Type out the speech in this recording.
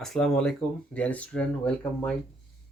আসসালামু আলাইকুম dear student, welcome my.